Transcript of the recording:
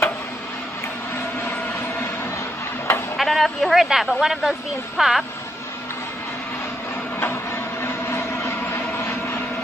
I don't know if you heard that, but one of those beans popped.